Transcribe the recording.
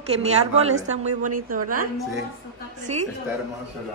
Que mi árbol está muy bonito, ¿verdad? Sí. ¿Sí? Está hermoso.